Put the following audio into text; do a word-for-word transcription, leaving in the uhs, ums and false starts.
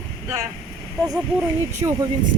Да. Та забору нічого, він.